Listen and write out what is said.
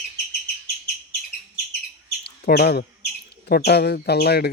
തൊടാതെ, തൊട്ടാതെ തള്ള എടുക്ക.